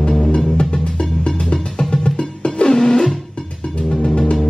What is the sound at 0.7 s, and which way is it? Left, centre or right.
Music, left.